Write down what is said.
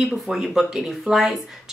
Before you book any flights.